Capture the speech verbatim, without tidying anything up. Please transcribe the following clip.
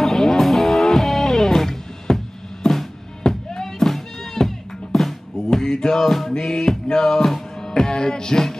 We don't need no education.